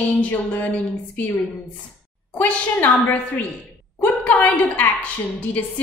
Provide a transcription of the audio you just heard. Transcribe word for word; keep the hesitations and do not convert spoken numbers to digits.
Your learning experience. Question number three. What kind of action did a